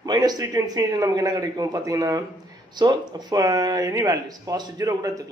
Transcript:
Minus 3 to infinity நமக்கு என்ன கிடைக்கும் பார்த்தீங்கன்னா, so any values positive zero கூட எடுத்துக்கலாம்.